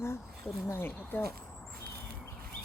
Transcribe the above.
ต้นไม้เขาเจ้า